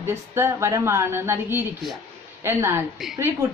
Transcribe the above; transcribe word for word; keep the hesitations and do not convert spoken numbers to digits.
മധ്യസ്ഥ വരമാണ് നൽകിയിരിക്കുക. എന്നാൽ പ്രിയ.